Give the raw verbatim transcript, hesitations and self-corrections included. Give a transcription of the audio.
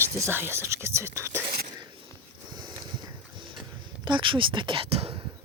Зав'язочки цвітуть. Так щось таке то.